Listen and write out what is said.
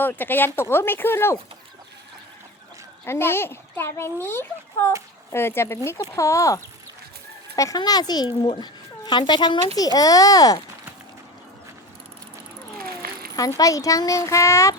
จักรยานตก เออ ไม่ขึ้นลูก อันนี้ แต่แบบนี้ก็พอ เออ จับแบบนี้ก็พอ ไปข้างหน้าสิ หมุน หันไปทางโน้นสิ เออ หันไปอีกทางหนึ่งครับ